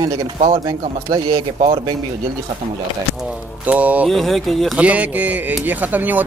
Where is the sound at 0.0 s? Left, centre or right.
Right.